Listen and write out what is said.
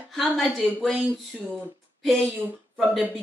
How much they're going to pay you from the